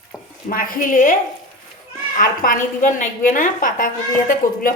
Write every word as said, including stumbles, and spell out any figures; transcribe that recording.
মাখিলে আর পানি দিবার লাগবে না, পাতাকপি হাতে কতুলা।